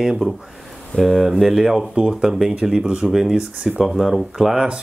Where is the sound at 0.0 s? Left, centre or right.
Centre.